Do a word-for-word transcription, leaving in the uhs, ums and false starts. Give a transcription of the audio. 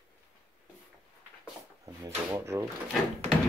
And here's a wardrobe.